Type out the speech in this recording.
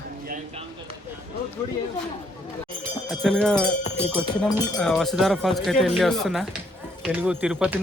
యాక్చువల్గా ఇక్కడికి వచ్చినాం, వసుధార ఫాల్స్కి అయితే వెళ్ళి వస్తున్నా. తెలుగు తిరుపతి.